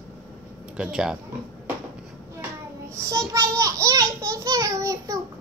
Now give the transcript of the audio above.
Good job. Shake right here and my face and I was so.